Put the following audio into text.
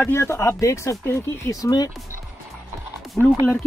दिया तो आप देख सकते हैं कि इसमें ब्लू कलर की।